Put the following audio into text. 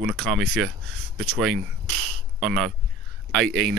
Want to come if you're between, I don't know, 18